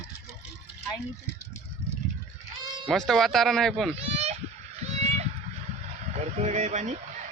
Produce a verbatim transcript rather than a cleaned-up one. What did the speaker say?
मस्त वातावरण आहे पण. भरतोय काय पाणी?